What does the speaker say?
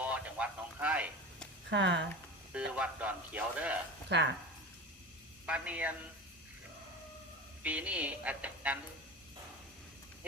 จังหวัดหนองคาย ค่ะ คือวัดดอนเขียวเด้อ ค่ะ ปาเนียน ปีนี้อาจารย์